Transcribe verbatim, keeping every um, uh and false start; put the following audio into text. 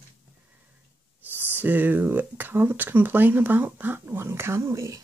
So can't complain about that one, can we?